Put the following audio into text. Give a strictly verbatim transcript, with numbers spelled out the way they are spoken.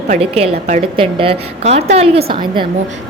படுக்கையில் படுத்துண்டு கார்த்தாலையும் சாயந்தரமும்.